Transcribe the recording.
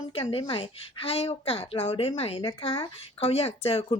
กันได้ไหม ให้โอกาสเราได้ไหมนะคะ เขาอยากเจอคุณ